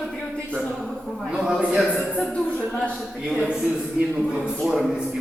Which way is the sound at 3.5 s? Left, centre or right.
Centre.